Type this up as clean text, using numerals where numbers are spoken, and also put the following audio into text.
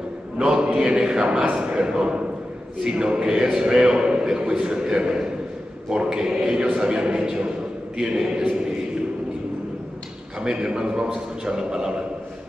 No tiene jamás perdón, sino que es reo de juicio eterno, porque ellos habían dicho: tiene espíritu inmundo. Amén, hermanos, vamos a escuchar la palabra.